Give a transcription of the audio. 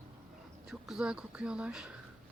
Çok güzel kokuyorlar.